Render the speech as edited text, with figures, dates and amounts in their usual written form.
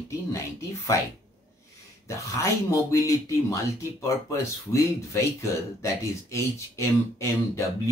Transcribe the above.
1995. The High Mobility Multipurpose Wheeled Vehicle, that is HMMWV,